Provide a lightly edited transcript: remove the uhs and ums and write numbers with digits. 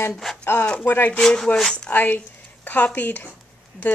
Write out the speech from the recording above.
And what I did was I copied the